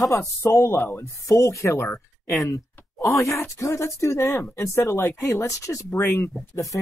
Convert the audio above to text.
How about Solo and Foolkiller and, oh yeah, it's good, let's do them. Instead of like, hey, let's just bring the